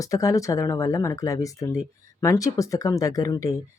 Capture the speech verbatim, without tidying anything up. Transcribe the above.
పుస్తకాలు చదవడం వల్ల మనకు లభిస్తుంది. మంచి పుస్తకం దగ్గరుంటే.